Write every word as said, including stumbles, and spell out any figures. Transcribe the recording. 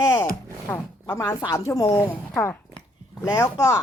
ค่ะ ประมาณสามชั่วโมง ค่ะ แล้วก็